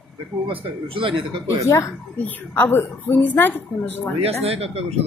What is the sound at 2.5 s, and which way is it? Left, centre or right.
A woman's voice, left.